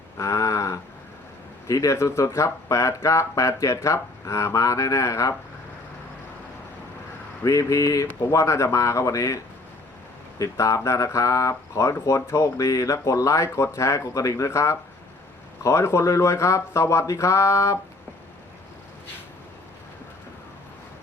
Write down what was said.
ทีเด็ดสุดๆครับ89 87ครับมาแน่ๆครับ VP ผมว่าน่าจะมาครับวันนี้ ติดตามได้นะครับ ขอให้ทุกคนโชคดีและกดไลค์กดแชร์กดกระดิ่งด้วยครับ ขอให้ทุกคนรวยๆครับ สวัสดีครับ